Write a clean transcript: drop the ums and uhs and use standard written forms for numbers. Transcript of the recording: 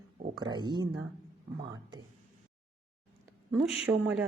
Україна мати. Ну що, малята?